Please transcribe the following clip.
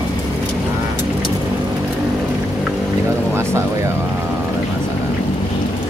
Nah. Tinggal nunggu masak kok ya. Wah, masak.